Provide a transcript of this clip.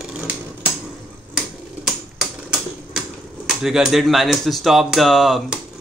Trigger did manage to stop the